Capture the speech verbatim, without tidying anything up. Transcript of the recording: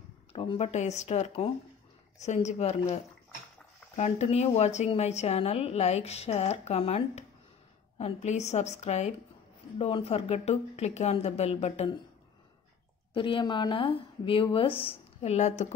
ரொம்ப டேஸ்ட்டாக இருக்கும். செஞ்சு பாருங்கள். Continue watching my channel. Like, share, comment and please subscribe. Don't forget to click on the bell button. பிரியமான வியூவர்ஸ் எல்லாத்துக்கும்.